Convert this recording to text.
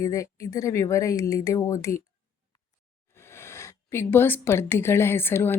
ಇದರ ವಿವರ ಇಲ್ಲಿದೆ ಓದಿ. ಬಿಗ್ ಬಾಸ್ ಸ್ಪರ್ಧಿಗಳ ಹೆಸರು.